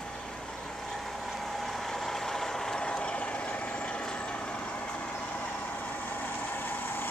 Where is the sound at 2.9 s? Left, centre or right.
Left.